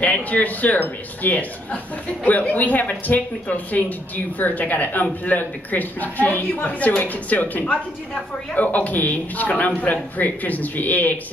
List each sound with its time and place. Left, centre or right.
0.0 s a woman's voice: left